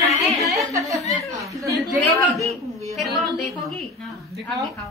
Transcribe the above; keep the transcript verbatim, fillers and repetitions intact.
देखोगी फिर वो देखोगी। हाँ दिखाओ।